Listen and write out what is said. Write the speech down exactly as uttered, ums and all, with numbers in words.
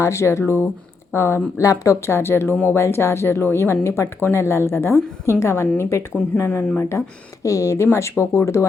చార్జర్లు, laptop చార్జర్లు, mobile చార్జర్లు ఇవన్నీ పట్టుకొని వెళ్ళాలి కదా, ఇంకా అవన్నీ పెట్టుకుంటున్నాను అనమాట. ఏది మర్చిపోకూడదు.